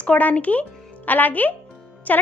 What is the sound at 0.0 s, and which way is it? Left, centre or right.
A woman's voice, left.